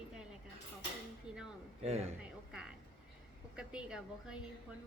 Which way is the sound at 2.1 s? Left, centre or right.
Centre.